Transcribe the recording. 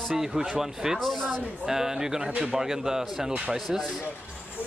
See which one fits, and you're gonna have to bargain the sandal prices.